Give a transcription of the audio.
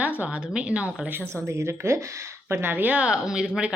So அதுவுமே இன்னும் collections வந்து இருக்குது. பட் நிறையா இதுக்கு முன்னாடி.